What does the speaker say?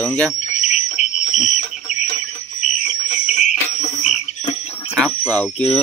Chứ. Ốc rồi chưa.